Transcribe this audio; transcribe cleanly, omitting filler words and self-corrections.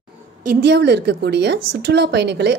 இந்தியாவில் இருக்கக்கூடிய சுற்றுலா பயணிகளை